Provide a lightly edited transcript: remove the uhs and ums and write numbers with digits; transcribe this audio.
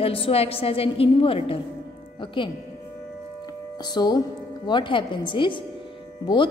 Also acts as an inverter. Okay, so what happens is both.